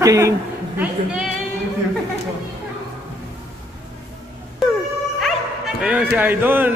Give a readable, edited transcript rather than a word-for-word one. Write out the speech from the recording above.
Game. Nice game! Ayun si Idol.